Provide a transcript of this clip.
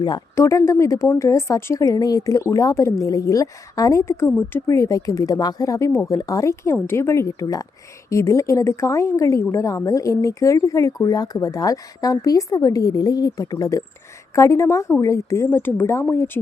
தொடர்ந்தும் இதுபோன்ற சர்ச்சைகள் இணையத்தில் உலாவரும் நிலையில் அனைத்துக்கும் முற்றுப்புள்ளி வைக்கும் விதமாக ரவிமோகன் அறிக்கை ஒன்றை வெளியிட்டுள்ளார். இதில் எனது காயங்களை உணராமல் என்னை கேள்விகளுக்குள்ளாக்குவதால் நான் பேச வேண்டிய நிலை ஏற்பட்டுள்ளது. கடினமாக உழைத்து மற்றும் விடாமுயற்சி.